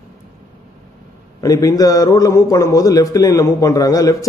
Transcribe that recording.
And இப்போ இந்த ரோட்ல மூவ் பண்ணும்போது லெஃப்ட் லைன்ல மூவ் பண்றாங்க. லெஃப்ட்.